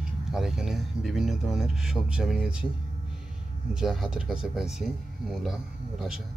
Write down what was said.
আর এখানে বিভিন্ন ধরনের সবজি আমি নিয়েছি, যা হাতের কাছে পাইছি, মূলা, মূলা শাক।